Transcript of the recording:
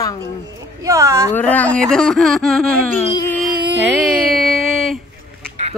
Ya. Kurang itu mah. Hei.